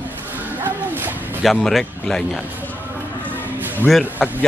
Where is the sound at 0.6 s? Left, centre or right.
Right.